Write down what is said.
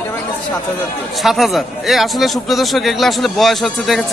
7,000। এই আসলে সুপ্রিয় দর্শক, এগুলো আসলে বয়স হচ্ছে দেখেছি।